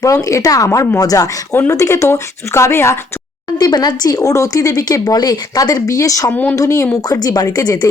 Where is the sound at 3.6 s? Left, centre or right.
Left.